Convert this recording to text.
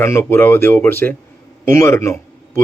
પુરાવો દેવો પડશે, ઉંમરનો.